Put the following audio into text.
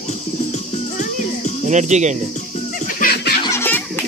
Energy gained.